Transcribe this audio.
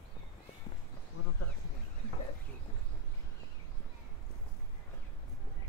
踊ったらすぐ。